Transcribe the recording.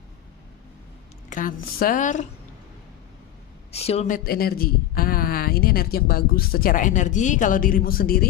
Cancer, soulmate energy. Ah, ini energi yang bagus. Secara energi kalau dirimu sendiri.